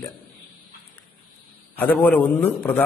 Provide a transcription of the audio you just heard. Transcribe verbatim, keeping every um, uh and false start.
അതുപോലെ ഒന്ന് പ്രധാന.